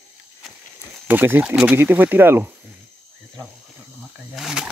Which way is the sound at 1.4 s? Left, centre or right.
Centre.